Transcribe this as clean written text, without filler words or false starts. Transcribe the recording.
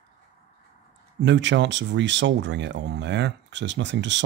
No chance of resoldering it on there, because there's nothing to